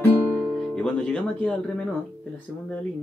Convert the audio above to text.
Y cuando llegamos aquí al re menor de la segunda línea,